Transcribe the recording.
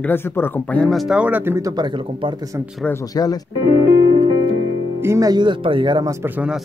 Gracias por acompañarme hasta ahora. Te invito para que lo compartes en tus redes sociales y me ayudes para llegar a más personas.